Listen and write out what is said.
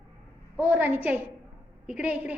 ओ राणीची आई, इकडे इकडे.